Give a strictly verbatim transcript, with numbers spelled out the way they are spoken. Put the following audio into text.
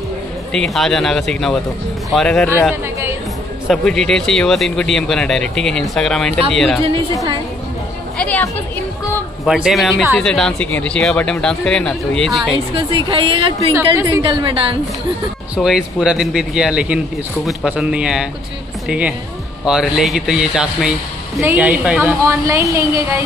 ठीक है। आ जाना अगर सीखना हुआ तो, और अगर सब कुछ डिटेल चाहिए होगा तो इनको डीएम करना डायरेक्ट, ठीक है। इंस्टाग्राम हैंडल ये रहा। मुझे नहीं सिखाए। अरे आपको इनको बर्थडे में हम इसी से डांस सीखेंगे, ऋषिका का बर्थडे में डांस करें ना तो यही सिखाएंगे। इसको सिखाइएगा ट्विंकल ट्विंकल में dance. So guys पूरा दिन बीत गया लेकिन इसको कुछ पसंद नहीं आया, ठीक है। और लेगी तो ये चास में ही, नहीं क्या ही फायदा। हम ऑनलाइन लेंगे गाइस।